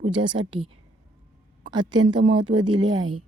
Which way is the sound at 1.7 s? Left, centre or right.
Centre.